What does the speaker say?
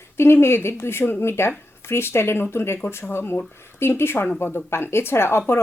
তিনি মেয়েদের 200 metre free স্টাইলে নতুন রেকর্ড সহ মোট 3টি স্বর্ণপদক পান। এছাড়া অপর